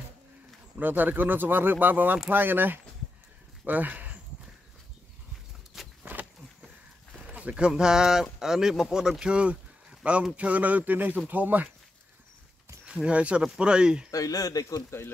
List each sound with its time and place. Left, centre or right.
0.7 s speech: right
5.7 s a sound: centre
7.2 s speech: centre
12.8 s speech: centre
14.1 s speech: left